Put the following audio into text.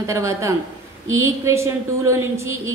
తర్వాత ఈ ఈక్వేషన్ 2లో నుంచి.